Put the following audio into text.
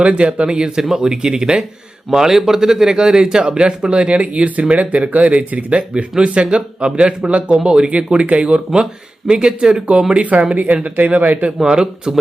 ചേർത്താണ് ഈ ഒരു സിനിമ ഒരുക്കിയിരിക്കുന്നത്. മാളികപ്പുറത്തിന്റെ തിരക്കഥ രചിച്ച അഭിലാഷ് പിള്ള തന്നെയാണ് ഈ ഒരു സിനിമയുടെ തിരക്കഥ രചിച്ചിരിക്കുന്നത്. വിഷ്ണു ശങ്കർ അഭിലാഷ് പിള്ള കോമ്പോ ഒരിക്കൽ കൂടി കൈകോർക്കുമ്പോൾ മികച്ച ഒരു comedy family entertainer ആയിട്ട് മാറും.